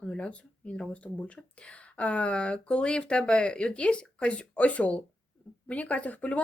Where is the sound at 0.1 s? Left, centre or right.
Left.